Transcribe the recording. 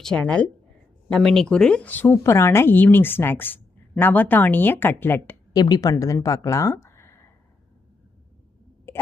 Channel. நம்ம இன்றைக்கி ஒரு சூப்பரான ஈவினிங் ஸ்நாக்ஸ் நவதானிய கட்லட் எப்படி பண்ணுறதுன்னு பார்க்கலாம்.